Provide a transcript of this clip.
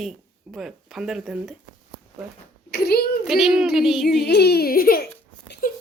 뭐야, 반대로 되는데? 뭐야? 그림 그림 그리기.